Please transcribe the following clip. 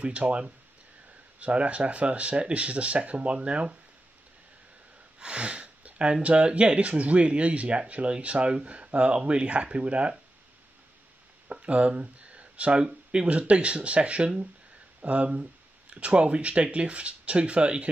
Every time. So that's our first set. This is the second one now. And yeah, this was really easy actually. So I'm really happy with that. So it was a decent session. 12-inch deadlift, 230